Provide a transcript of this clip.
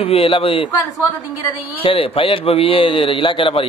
எல்லாம் உட்காந்து சோத்தை திங்கிறதையும். சரி, பைலட் பவியே இலாக்கையில பாரு.